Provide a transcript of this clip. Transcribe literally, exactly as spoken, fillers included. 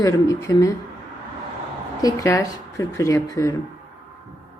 İpimi tekrar pırpır yapıyorum.